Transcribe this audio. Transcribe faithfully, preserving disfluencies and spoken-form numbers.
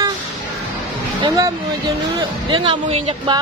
Ya Mbak, mau jalan dulu. Dia nggak mau nginjek.